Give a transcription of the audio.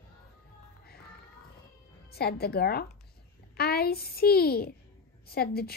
Said the girl. I see, said the